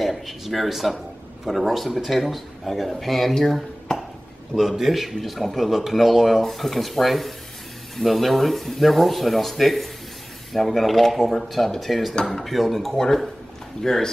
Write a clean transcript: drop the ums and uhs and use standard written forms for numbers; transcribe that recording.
Cabbage. It's very simple. For the roasted potatoes, I got a pan here, a little dish. We're just gonna put a little canola oil cooking spray, a little liberal so it don't stick. Now we're gonna walk over to our potatoes that we peeled and quartered. Very